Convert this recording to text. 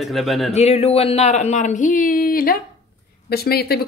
ديروا له النار مهيله باش ما يطيب.